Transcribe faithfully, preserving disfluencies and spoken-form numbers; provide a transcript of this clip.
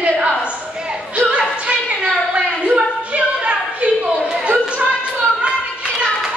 Us, who have taken our land, who have killed our people, who've tried to eradicate our